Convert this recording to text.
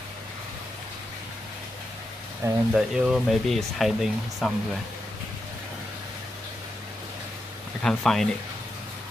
And the eel maybe is hiding somewhere. I can't find it.